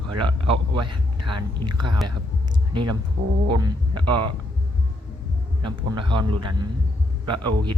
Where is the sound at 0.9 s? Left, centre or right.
Right.